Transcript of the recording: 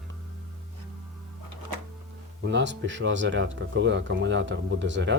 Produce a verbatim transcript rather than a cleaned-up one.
У нас пішла зарядка. Коли акумулятор буде заряджений,